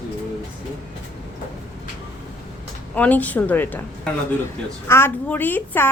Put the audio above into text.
অনেক সুন্দর এটা। 8 ভরি। 8 ভরি 4।